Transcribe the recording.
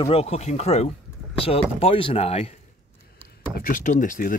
The Real Cooking Crew. So the boys and I have just done this the other